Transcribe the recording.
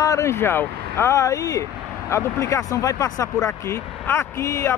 Laranjal. Aí a duplicação vai passar por aqui. Aqui a